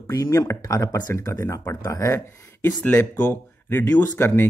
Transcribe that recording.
Premium 18% का देना पड़ता है। इस स्लैब को रिड्यूस करने।